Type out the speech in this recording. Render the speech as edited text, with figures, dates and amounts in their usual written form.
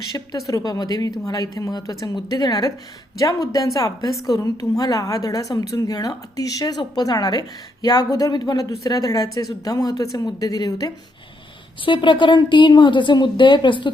संक्षिप्त स्वरूपामध्ये मी तुम्हाला इथे महत्त्वाचे मुद्दे देणार आहेत, ज्या मुद्द्यांचा अभ्यास करून तुम्हाला हा धडा समजून घेणं अतिशय सोपं जाणार आहे. या अगोदर मी तुम्हाला दुसऱ्या धड्याचे सुद्धा महत्त्वाचे मुद्दे दिले होते. सो हे प्रकरण 3 महत्त्वाचे मुद्दे प्रस्तुत.